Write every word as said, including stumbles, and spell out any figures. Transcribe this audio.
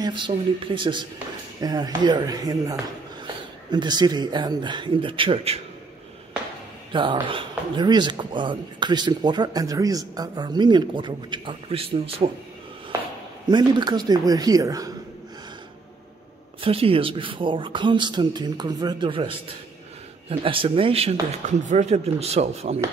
Have so many places uh, here in, uh, in the city and in the church. There are, there is a uh, Christian quarter and there is an Armenian quarter, which are Christian as well. Mainly because they were here thirty years before Constantine converted the rest. Then as a nation, they converted themselves. I mean,